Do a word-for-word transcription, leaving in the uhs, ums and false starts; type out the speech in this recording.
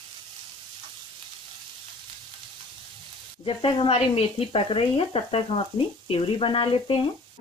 जब तक हमारी मेथी पक रही है तब तक हम अपनी प्यूरी बना लेते हैं।